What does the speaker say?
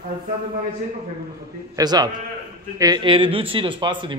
Alzando il baricentro fai meno fatica. Esatto. E riduci lo spazio di